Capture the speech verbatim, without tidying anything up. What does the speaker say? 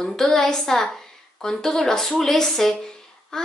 Con toda esa, con todo lo azul ese.